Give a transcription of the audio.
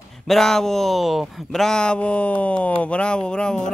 Bravo, bravo, bravo, bravo.